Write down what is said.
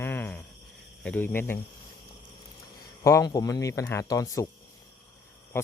เดี๋ยวดูอีกเม็ดหนึ่ง เพราะของผมมันมีปัญหาตอนสุก พอ